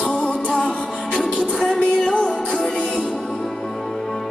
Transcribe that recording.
Trop tard, je quitterai mélancolie.